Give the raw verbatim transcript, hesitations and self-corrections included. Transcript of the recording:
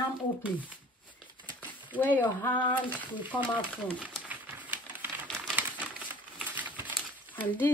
Arm opening, where your hand will come out from. And this.